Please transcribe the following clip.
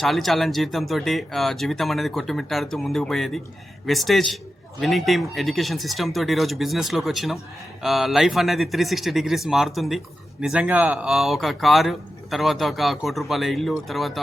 చాలి చాలని జీవితంతో జీవితం అనేది కొట్టుమిట్టాడుతూ ముందుకు పోయేది. Vestige winning team education system తోటి ఈరోజు బిజినెస్లోకి వచ్చినాం. లైఫ్ అనేది 360 డిగ్రీస్ మారుతుంది. నిజంగా ఒక కారు, తర్వాత ఒక కోటి రూపాయల ఇల్లు, తర్వాత.